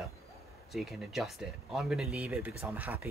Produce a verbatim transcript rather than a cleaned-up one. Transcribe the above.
So you can adjust it. I'm gonna leave it because I'm happy.